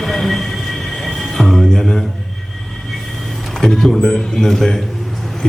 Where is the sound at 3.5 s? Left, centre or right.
Centre.